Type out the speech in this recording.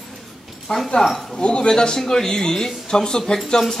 상장 5급 여자 싱글 2위 점수 100점.